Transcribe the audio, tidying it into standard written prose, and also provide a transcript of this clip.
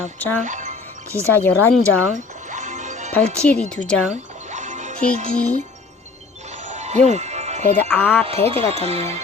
9장, 기사 11장, 발키리 2장, 희귀, 용, 베드, 아, 베드 같았네요.